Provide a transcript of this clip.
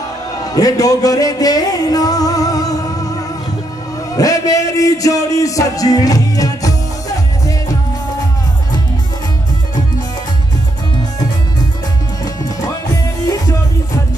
एह् डोगरे दे नां, एह् मेरी जोड़ी सज्जनी ऐ।